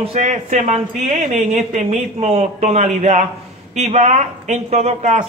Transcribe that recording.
Entonces se mantiene en este mismo tonalidad y va en todo caso.